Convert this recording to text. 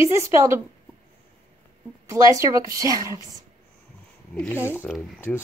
Use this spell to bless your Book of Shadows. Use it to do.